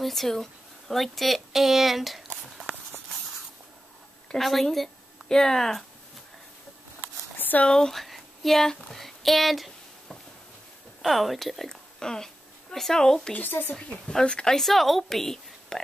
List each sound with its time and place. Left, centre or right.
0.0 s speech: centre
4.4 s speech: centre
7.3 s a sound: left
7.6 s speech: centre
11.0 s a woman's voice: centre
13.3 s speech: left
13.7 s a woman's voice: centre